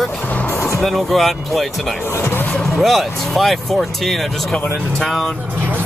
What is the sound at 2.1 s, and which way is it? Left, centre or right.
Speech, left.